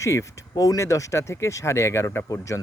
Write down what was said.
Shift 9:45 থেকে 11:30 পর্যন্ত।